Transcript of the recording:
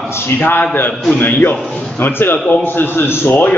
其他的不能用。那么这个公式是所有。